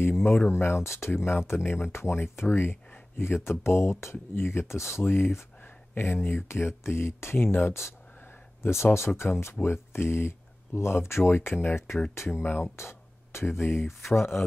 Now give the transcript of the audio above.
Motor mounts to mount the NEMA 23. You get the bolt, you get the sleeve, and you get the T-nuts. This also comes with the Lovejoy connector to mount to the front of